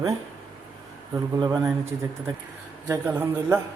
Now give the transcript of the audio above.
রোলগুলো বানিয়ে নিচ্ছি, দেখতে থাক। যাক আলহামদুলিল্লাহ।